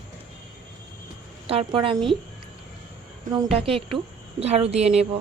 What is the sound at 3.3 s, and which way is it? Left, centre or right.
Speech, right.